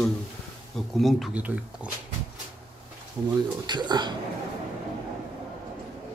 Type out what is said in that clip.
구멍 두 개도 있고, 보면 이렇게.